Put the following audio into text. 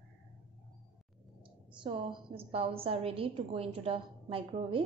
So these bowls are ready to go into the microwave.